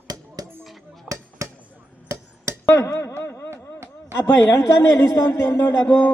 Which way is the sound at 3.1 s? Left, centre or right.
Left.